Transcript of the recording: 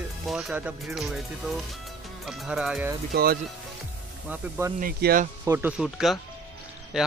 बहुत ज़्यादा भीड़ हो गई थी तो अब घर आ गया because वहाँ पे बंद नहीं किया फ़ोटो शूट का।